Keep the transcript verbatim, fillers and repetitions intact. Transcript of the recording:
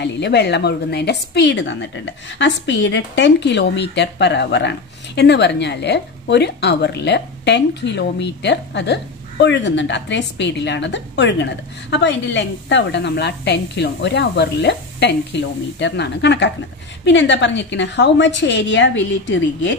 വെള്ളം ഒഴുകുന്നതിന്റെ സ്പീഡ് തന്നിട്ടുണ്ട്. ആ speed ten kilometre per hour ആണ്. എന്ന് പറഞ്ഞാൽ ഒരു അവറിൽ ടെൻ കിലോമീറ്റർ അത് ഒഴുകുന്നുണ്ട്, അത്രയും സ്പീഡിലാണത് ഒഴുകുന്നത്. അപ്പോൾ അതിന്റെ ലെങ്ത് അവിടെ നമ്മൾ ആ ടെൻ കിലോ ഒരു അവറിൽ ടെൻ കിലോമീറ്റർ എന്നാണ് കണക്കാക്കുന്നത്. പിന്നെ എന്താ പറഞ്ഞിരിക്കുന്നത്? How much area will it irrigate?